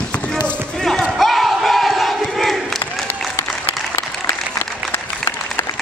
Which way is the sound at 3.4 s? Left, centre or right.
Left.